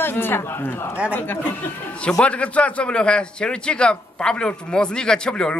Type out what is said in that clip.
来来。小波这个做不了，还其实这个拔不了猪毛子，那个吃不了肉。